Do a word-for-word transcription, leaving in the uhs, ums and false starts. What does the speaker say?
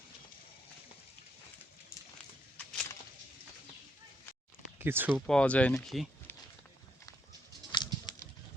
কিছু পাওয়া যায় নাকি।